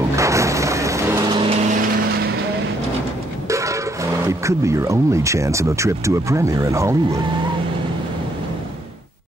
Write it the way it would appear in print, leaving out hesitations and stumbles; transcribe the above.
It could be your only chance of a trip to a premiere in Hollywood.